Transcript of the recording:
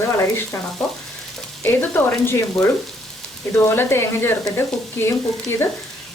വളരെ ഇഷ്ടമാണ്. അപ്പോൾ ഏത് തോരൻ ചെയ്യുമ്പോഴും ഇതുപോലെ തേങ്ങ ചേർത്തിട്ട് കുക്ക് ചെയ്യും. കുക്ക് ചെയ്ത്